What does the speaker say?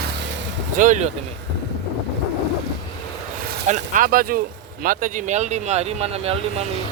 જોઈ લો તમે. અને આ બાજુ માતાજી મેલડીમાં, હરિમાના મેલડીમાંનું.